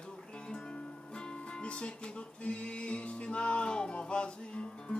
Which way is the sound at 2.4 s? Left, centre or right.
Left.